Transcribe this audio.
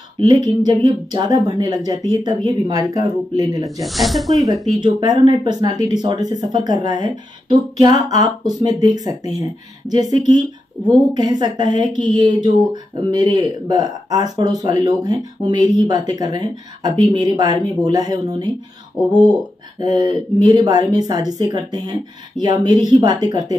लेकिन जब ये ज़्यादा बढ़ने लग जाती है तब ये बीमारी का रूप लेने लग जाता है। ऐसा कोई व्यक्ति जो paranoid personality disorder से सफ़र कर रहा है तो क्या आप उसमें देख सकते हैं, जैसे कि वो कह सकता है कि ये जो मेरे आस पड़ोस वाले लोग हैं वो मेरी ही बातें कर रहे हैं, अभी मेरे बारे में बोला है उन्होंने, और वो मेरे बारे में साजिशें करते हैं या मेरी ही बातें करते।